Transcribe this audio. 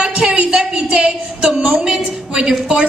Carries every day the moment where you're forced.